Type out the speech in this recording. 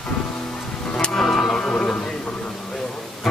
잘 나올지 모르겠네.